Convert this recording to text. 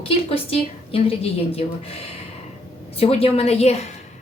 Кількості інгредієнтів. Сьогодні в мене є.